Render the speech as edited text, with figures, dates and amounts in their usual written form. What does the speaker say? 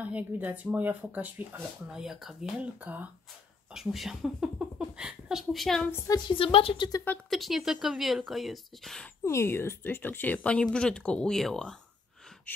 Jak widać, moja foka śpi, ale ona jaka wielka. Aż musiałam wstać i zobaczyć, czy ty faktycznie taka wielka jesteś. Nie jesteś, tak się pani brzydko ujęła.